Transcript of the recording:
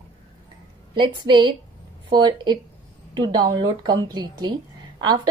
Let's wait for it to download completely. After